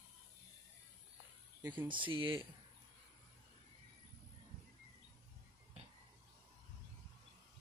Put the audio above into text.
You can see it.